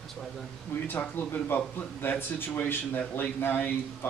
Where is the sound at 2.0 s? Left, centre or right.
Left.